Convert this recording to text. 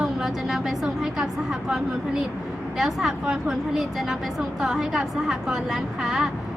เราจะนำไปส่งให้กับสหกรณ์ผลผลิต แล้วสหกรณ์ผลผลิตจะนำไปส่งต่อให้กับสหกรณ์ร้านค้า